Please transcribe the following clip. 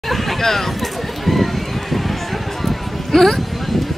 Here we go.